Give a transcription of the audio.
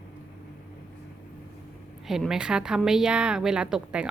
เห็นไหมคะทำไม่ยากเวลาตกแต่ง